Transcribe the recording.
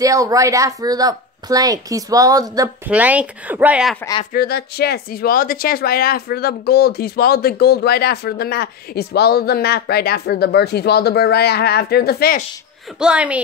Sail right after the plank. He swallowed the plank right after the chest. He swallowed the chest right after the gold. He swallowed the gold right after the map. He swallowed the map right after the bird. He swallowed the bird right after the fish. Blimey!